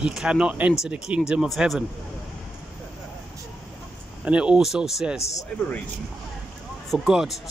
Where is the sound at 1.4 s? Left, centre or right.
Centre.